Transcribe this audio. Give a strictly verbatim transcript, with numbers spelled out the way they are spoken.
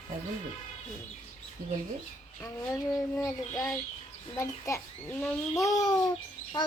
তাই বলবি? কি বলবি? আমার বাড়িতে নামবো।